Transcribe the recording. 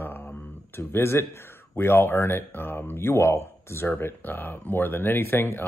to visit. We all earn it. You all deserve it more than anything.